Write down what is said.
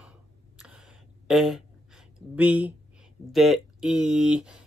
E, B, D, E.